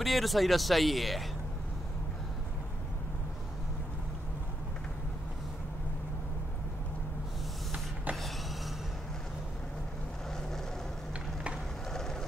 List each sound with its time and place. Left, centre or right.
0.0 s speech: centre
7.7 s a sound: right
11.9 s vehicle: centre